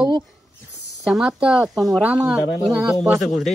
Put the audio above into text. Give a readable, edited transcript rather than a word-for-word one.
Самата панорама има една.